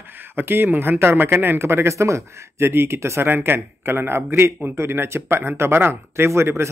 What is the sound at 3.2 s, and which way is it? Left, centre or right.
Speech, right.